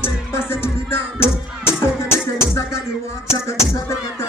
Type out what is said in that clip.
Memba seh we nah broke. But you make you use a galley walk, jack and